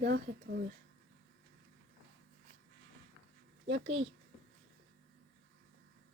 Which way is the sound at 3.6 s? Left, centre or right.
Right.